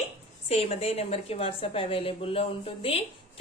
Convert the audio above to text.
Same అదే నెంబర్కి WhatsApp అవైలబుల్లో ఉంటుంది.